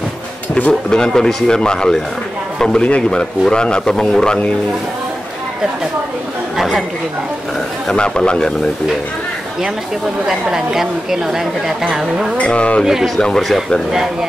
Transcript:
Ibu, dengan kondisi kan mahal ya, pembelinya gimana? Kurang atau mengurangi? Tetap, alhamdulillah. Kenapa langganan itu ya? Ya meskipun bukan pelanggan, mungkin orang sudah tahu. Oh gitu, sudah mempersiapkan ya. Ya.